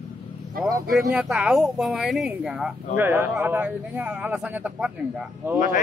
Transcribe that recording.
Oh, krimnya tahu bahwa ini enggak. Enggak ya? Kalau ada ininya alasannya tepat enggak. Oh. Mas.